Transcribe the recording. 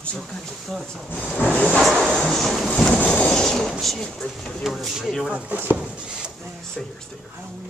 There's all kinds of thugs. Shit, shit. Radio it in, radio it in. Stay here, stay here. I don't.